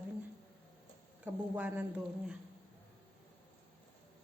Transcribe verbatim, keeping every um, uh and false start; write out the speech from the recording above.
Niya. Kabuwanan daw niya.